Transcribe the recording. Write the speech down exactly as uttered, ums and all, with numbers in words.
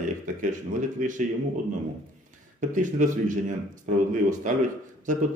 Як таке, що належить лише йому одному. Критичне дослідження справедливо ставлять запитання.